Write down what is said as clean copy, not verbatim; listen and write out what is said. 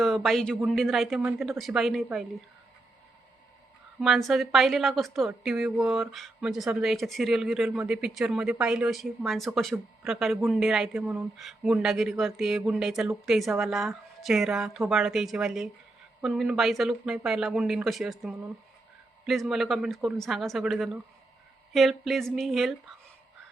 बाई जी गुंडीन राहते म्हणते ना, तशी बाई नाही पाहिली. माणसं पाहिले लागत असतं टीव्हीवर, म्हणजे समजा याच्यात सिरियल गिरियलमध्ये, पिक्चरमध्ये पाहिले अशी माणसं कशी प्रकारे गुंडे राहते म्हणून, गुंडागिरी करते, गुंड्याचा लुक त्याचावाला चेहरा थोबाड त्याचेवाले. पण मी बाईचा लुक नाही पाहिला, गुंडीन कशी असते म्हणून. प्लीज मला कमेंट्स करून सांगा सगळेजणं. Help please, me help.